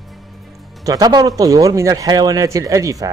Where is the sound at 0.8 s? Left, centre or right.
Right.